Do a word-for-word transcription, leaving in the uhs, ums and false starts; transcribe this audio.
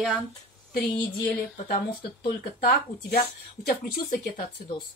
Три недели, потому что только так у тебя, у тебя включился кетоацидоз.